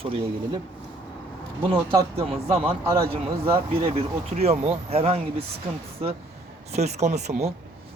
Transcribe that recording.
Soruya gelelim. Bunu taktığımız zaman aracımıza birebir oturuyor mu? Herhangi bir sıkıntısı söz konusu mu?